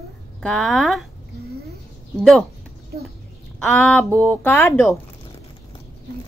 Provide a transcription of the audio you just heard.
Ka. Do. Avocado.